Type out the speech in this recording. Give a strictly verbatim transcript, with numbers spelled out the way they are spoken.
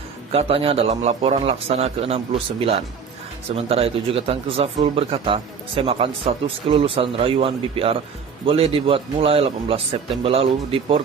Katanya dalam laporan laksana ke enam puluh sembilan. Sementara itu juga Tengku Zafrul berkata, semakan status kelulusan rayuan B P R boleh dibuat mulai lapan belas September lalu di portal.